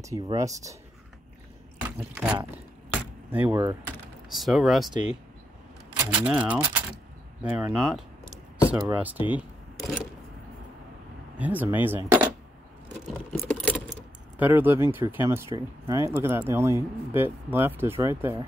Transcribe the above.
Antirust. Look at that. They were so rusty, and now they are not so rusty. It is amazing. Better living through chemistry, right? Look at that. The only bit left is right there.